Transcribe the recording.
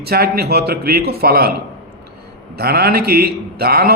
నిత్యాగ్నిహోత్ర క్రియకు ఫలాలు. ధనానికి దానం.